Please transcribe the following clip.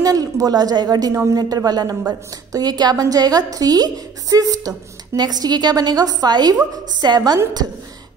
बोला जाएगा डिनोमिनेटर वाला नंबर। तो ये क्या बन जाएगा? 3/5। नेक्स्ट ये क्या बनेगा? 5/7।